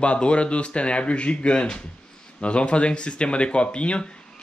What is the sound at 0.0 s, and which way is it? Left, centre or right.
Speech, left.